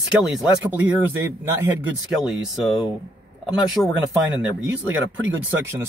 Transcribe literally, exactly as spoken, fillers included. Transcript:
Skellies, the last couple of years, they've not had good skellies, so I'm not sure we're gonna find in there, but usually got a pretty good section of